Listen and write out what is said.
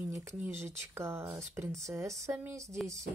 Мини-книжечка с принцессами. Здесь.